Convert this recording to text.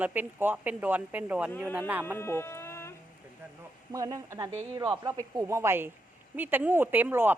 เป็นเกาะเป็นดอนเป็นดอนอยู่นะน้ำมันบก เป็นท่านเนาะ เมื่อนึงอันนั้นเดอีรอบเราไปกู้มาไว้มีแต่งูเต็มรอบ